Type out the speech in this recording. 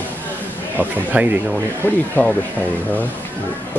Of some painting on it. What do you call this painting, huh?